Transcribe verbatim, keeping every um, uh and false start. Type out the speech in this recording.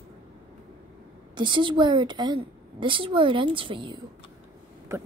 This is where it ends. This is where it ends for you. But